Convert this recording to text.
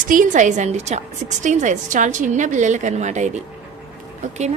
16 size అండి, 16 size, చాలా చిన్న పిల్లలకి అనమాట ఇది. ఓకేనా?